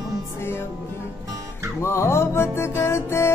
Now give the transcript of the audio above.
हमसे अब भी मोहब्बत करते।